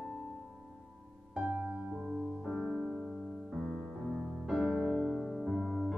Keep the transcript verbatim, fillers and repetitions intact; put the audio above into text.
(no speech)